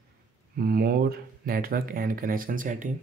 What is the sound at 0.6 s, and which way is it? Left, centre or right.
Speech, right.